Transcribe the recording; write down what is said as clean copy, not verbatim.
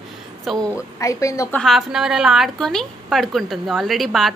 So అయిపోయింది, ఒక half an hour అలా ఆడుకొని పడుకుంటుంది. Already bath.